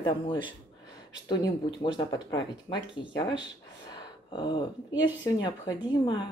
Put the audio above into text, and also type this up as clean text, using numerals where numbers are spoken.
Когда моешь что-нибудь, можно подправить макияж. Есть все необходимое.